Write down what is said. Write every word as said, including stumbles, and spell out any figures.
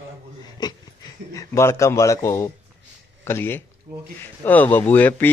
बालका बालक हो कलिए ओ बाबू ए।